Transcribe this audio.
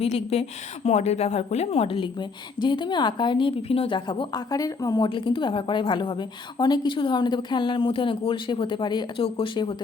লিখবে, মডেল ব্যবহার করলে মডেল লিখবে। যেহেতু আমি আকার নিয়ে বিভিন্ন দেখাবো, আকারের মডেল কিন্তু ব্যবহার করাই ভালো হবে। অনেক কিছু ধরনের খেলনার মধ্যে অনেক গোল শেপ হতে পারে, চৌকো শেপ হতে।